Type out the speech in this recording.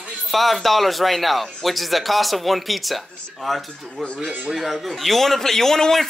$5 right now, which is the cost of one pizza. All right, what you got to do? You want to play? You want to win?